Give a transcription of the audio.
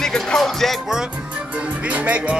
Nigga Kojak, bro. This making.